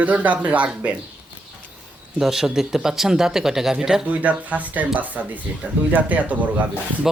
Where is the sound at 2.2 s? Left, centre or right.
Centre.